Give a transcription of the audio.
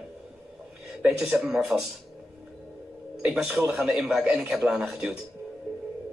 Weet je, zet me maar vast. Ik ben schuldig aan de inbraak en ik heb Lana geduwd.